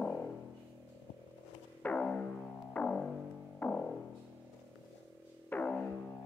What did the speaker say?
(no speech)